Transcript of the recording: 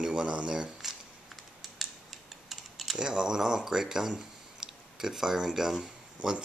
New one on there. But yeah, all in all, great gun. Good firing gun. One